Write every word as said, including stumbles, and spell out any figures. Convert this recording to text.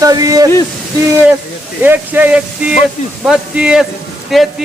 वीस, तीस, एकशे एकतीस, बत्तीस, तेहतीस.